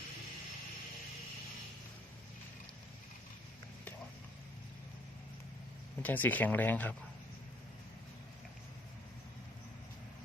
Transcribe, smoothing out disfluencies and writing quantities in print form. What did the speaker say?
มันจั่งสิแข็งแรงครับ